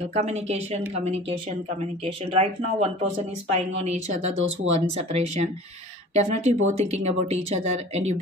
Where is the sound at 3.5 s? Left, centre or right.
Right.